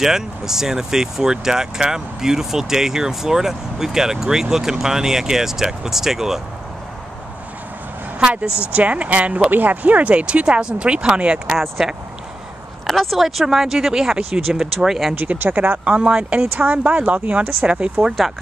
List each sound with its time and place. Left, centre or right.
0.0 s speech: centre
8.2 s speech: centre
11.5 s speech: centre
15.1 s speech: right
15.8 s speech: centre
16.5 s speech: right